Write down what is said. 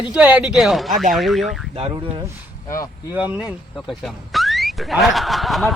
ચો હેડી કે હો. આ દારૂડિયો દારૂડિયો છે. હા. પીવામાં નહીં ને તો કશામાં. અમાર.